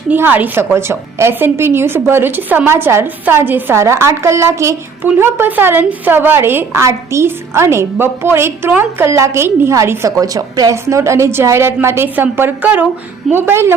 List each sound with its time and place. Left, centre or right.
0.1 s a woman's voice: right
5.0 s a woman's voice: right
10.1 s a woman's voice: right; by 12.9 s centre
13.3 s a woman's voice: right